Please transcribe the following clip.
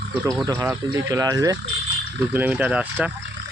টোটো photo ভাড়া করলেই চলে আসবে, 2 কিলোমিটার রাস্তা।